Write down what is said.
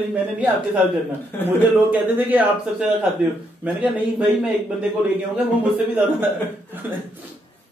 मैंने नहीं आपके साथ करना। मुझे लोग कहते थे कि आप सबसे ज्यादा खाते हो, मैंने कहा नहीं भाई, मैं एक बंदे को लेके आऊंगा, वो मुझसे भी ज्यादा।